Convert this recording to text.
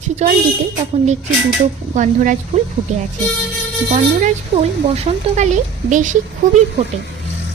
জল দিতে, তখন দেখছি দুটো গন্ধরাজ ফুল ফুটে আছে। গন্ধরাজ ফুল বসন্তকালে বেশি খুবই ফোটে।